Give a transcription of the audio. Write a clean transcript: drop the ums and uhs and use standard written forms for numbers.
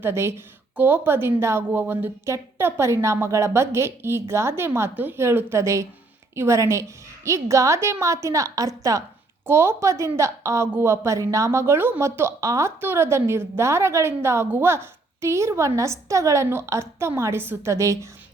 ಕೋಪದಿಂದಾಗುವ ಒಂದು ಕೆಟ್ಟ ಪರಿಣಾಮಗಳ ಬಗ್ಗೆ ಈ ಗಾದೆ ಮಾತು ಹೇಳುತ್ತದೆ. ವಿವರಣೆ: ಈ ಗಾದೆ ಮಾತಿನ ಅರ್ಥ ಕೋಪದಿಂದ ಆಗುವ ಪರಿಣಾಮಗಳು ಮತ್ತು ಆತುರದ ನಿರ್ಧಾರಗಳಿಂದಾಗುವ ತೀವ್ರ ನಷ್ಟಗಳನ್ನು ಅರ್ಥ ಮಾಡಿಸುತ್ತದೆ.